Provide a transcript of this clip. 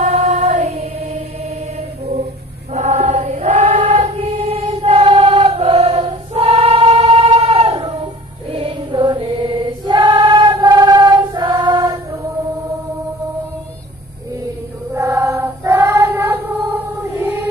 Airku, marilah kita berseru, Indonesia bersatu. Hiduplah tanahku.